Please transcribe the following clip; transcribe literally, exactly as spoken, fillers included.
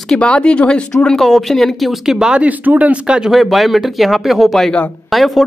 उसके बाद ही जो है स्टूडेंट का ऑप्शन, यानी कि उसके बाद ही स्टूडेंट्स का जो है बायोमेट्रिक यहाँ पे हो पाएगा। बायो।